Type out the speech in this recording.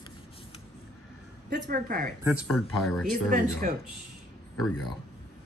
Pittsburgh Pirates. Pittsburgh Pirates. He's the bench coach. There we go.